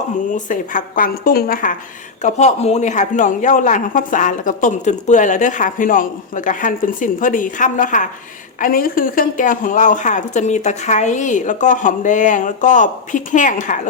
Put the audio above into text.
หมูใส่ผักกวางตุ้งนะคะกระเพาะหมูเนี่ยค่ะพี่น้องเย่าล้างทำความสะอาดแล้วก็ต้มจนเปื่อยแล้วเด้อค่ะ พี่น้องแล้วก็หั่นเป็นชิ้นพอดีคำเนาะค่ะ อันนี้ก็คือเครื่องแกงของเราค่ะ ก็จะมีตะไคร้แล้วก็หอมแดงแล้วก็พริกแห้งค่ะ